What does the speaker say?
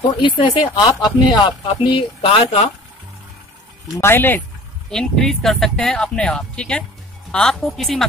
तो इस तरह से आप अपने आप अपनी कार का माइलेज इंक्रीज कर सकते हैं अपने आप, ठीक है। आपको किसी